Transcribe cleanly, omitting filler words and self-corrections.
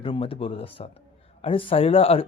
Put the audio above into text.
बेडरूममध्ये बोलत असतात आणि सायलीला.